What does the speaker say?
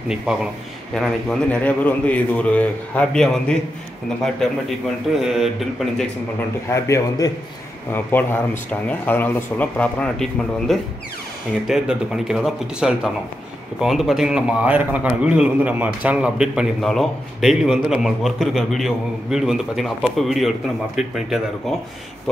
இன்றைக்கி பார்க்கணும். ஏன்னா இன்றைக்கி வந்து நிறைய பேர் வந்து இது ஒரு ஹாப்பியாக வந்து இந்த மாதிரி dermal treatment drill பண்ணி இன்ஜெக்ஷன் பண்ணுறோன்ட்டு ஹாப்பியாக வந்து போட ஆரம்பிச்சிட்டாங்க. அதனால தான் சொல்கிறேன், ப்ராப்பரான ட்ரீட்மெண்ட் வந்து நீங்கள் தேர்ந்தெடுத்து பண்ணிக்கிறது தான் புத்திசாலித்தனம். இப்போ வந்து பார்த்திங்கன்னா நம்ம ஆயிரக்கணக்கான வீடுகள் வந்து நம்ம சேனலில் அப்டேட் பண்ணியிருந்தாலும் டெய்லி வந்து நம்மளுக்கு ஒர்க் இருக்கிற வீடு வந்து பார்த்திங்கன்னா அப்பப்போ வீடியோ எடுத்து நம்ம அப்டேட் பண்ணிகிட்டே தான் இருக்கோம். இப்போ.